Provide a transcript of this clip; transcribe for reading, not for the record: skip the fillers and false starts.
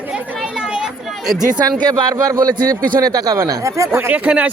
জিসানকে বারবার বলেছি যে পিছনে তাকাবে না, ও এখানে।